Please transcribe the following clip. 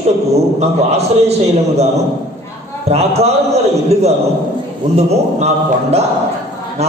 నాకు ఆశ్రయశైలముగాను ప్రాకారం గల ఇల్లుగాను ఉండుము. నా కొండ, నా.